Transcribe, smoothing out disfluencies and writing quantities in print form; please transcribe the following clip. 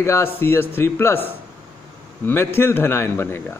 CH3 plus methyl धनायन बनेगा।